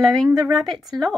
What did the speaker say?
Following the rabbit's